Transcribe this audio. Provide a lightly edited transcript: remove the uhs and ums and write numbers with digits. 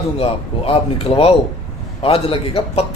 दूंगा आपको, आप निकलवाओ, आज लगेगा पत्थर।